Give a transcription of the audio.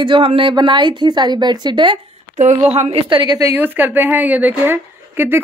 जो हमने बनाई थी सारी बेडशीटें, तो वो हम इस तरीके से यूज़ करते हैं। ये देखिए कितनी।